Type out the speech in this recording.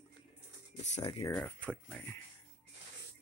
This side here, I've put my